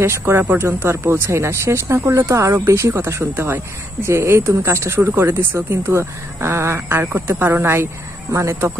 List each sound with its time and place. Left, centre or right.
0.0 s speech: right